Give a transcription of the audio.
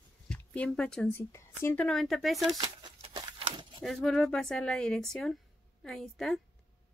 Bien pachoncita. 190 pesos. Les vuelvo a pasar la dirección. Ahí está.